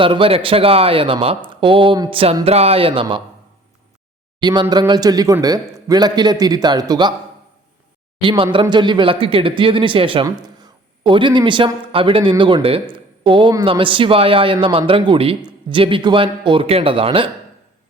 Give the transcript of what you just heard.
സർവരക്ഷകായ നമ, ഓം ചന്ദ്രായ നമ. ഈ മന്ത്രങ്ങൾ ചൊല്ലിക്കൊണ്ട് വിളക്കിലെ തിരി താഴ്ത്തുക. ഈ മന്ത്രം ചൊല്ലി വിളക്ക് കെടുത്തിയതിനു ശേഷം ഒരു നിമിഷം അവിടെ നിന്നുകൊണ്ട് ഓം നമഃശിവായ എന്ന മന്ത്രം കൂടി ജപിക്കുവാൻ ഓർക്കേണ്ടതാണ്.